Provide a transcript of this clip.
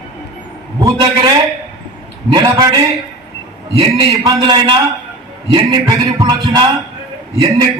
Booth దగ్గరే నిలబడి ఎన్ని ఇబ్బందులైనా, ఎన్ని బెదిరింపులు వచ్చినా, ఎన్ని.